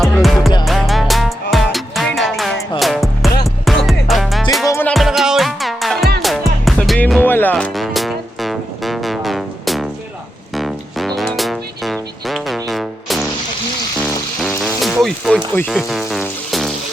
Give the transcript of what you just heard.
Upload ko siya. Oo, share natin yan. Oo. Tara. Ah, sige, kuha muna kami ng kahoy. Sabihin mo wala. Uy, uy, uy.